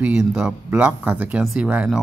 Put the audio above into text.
The block, as you can see right now.